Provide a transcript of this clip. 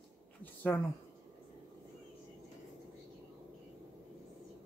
Il salon.